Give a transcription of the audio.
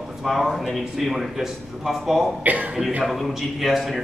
The flour, and then you see when it goes to the puffball, and you have a little GPS on your